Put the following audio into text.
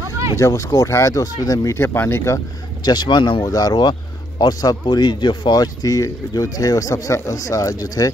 जब उसको उठाया तो उसमें मीठे पानी का चश्मा नमोदार हुआ और सब पूरी जो फौज थी जो थे वो सब जो थे।